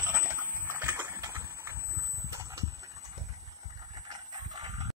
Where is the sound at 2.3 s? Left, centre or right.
Right.